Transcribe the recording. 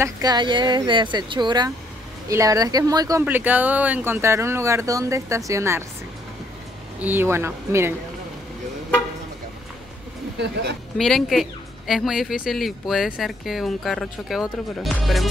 Las calles de Sechura y la verdad es que es muy complicado encontrar un lugar donde estacionarse. Y bueno, miren. Miren que es muy difícil y puede ser que un carro choque a otro, pero esperemos.